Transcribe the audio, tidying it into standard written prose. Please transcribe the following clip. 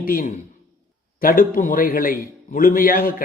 தடுப்பு முறைகளை முழுமையாக.